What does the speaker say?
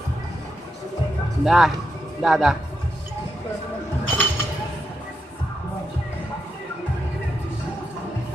Да.